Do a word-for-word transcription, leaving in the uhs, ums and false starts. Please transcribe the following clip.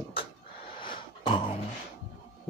Um,